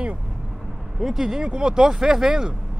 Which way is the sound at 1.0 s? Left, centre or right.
Centre.